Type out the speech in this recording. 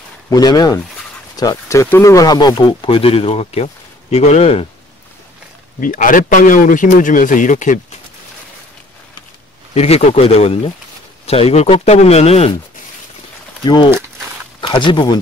뭐냐면, 자, 제가 뜨는 걸 한번 보여드리도록 할게요. 이거를 아랫방향으로 힘을 주면서 이렇게 꺾어야 되거든요. 자, 이걸 꺾다 보면은 요 가지 부분,